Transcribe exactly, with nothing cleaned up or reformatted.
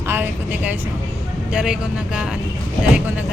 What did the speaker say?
Ari ko di guys, oh. Dari ko naga ano, dari ko naga.